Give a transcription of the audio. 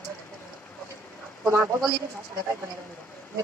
তো মা বল বল সমস্যা নেই, একবার।